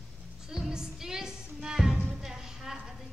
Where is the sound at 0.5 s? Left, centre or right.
Centre.